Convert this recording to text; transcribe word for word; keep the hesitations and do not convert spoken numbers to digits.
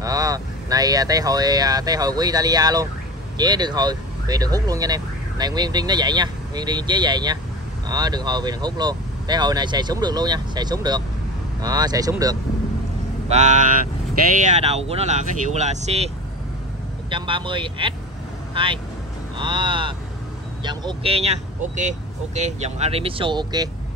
Đó, này tay hồi tay hồi của Italia luôn, chế đường hồi về đường hút luôn nha anh em. Này nguyên riêng nó vậy nha, nguyên riêng chế vậy nha. Đó, đường hồi về đường hút luôn. Tay hồi này xài súng được luôn nha, xài súng được. Đó, xài súng được. Và cái đầu của nó là cái hiệu là C một trăm ba mươi S hai. Đó, dòng ok nha, ok ok, dòng Arimitsu ok.